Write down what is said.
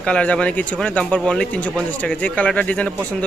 Colour যাবে না, কিছু হবে না, দাম পড়বে অনলি 350 টাকা। যে কালারটা ডিজাইন পছন্দ।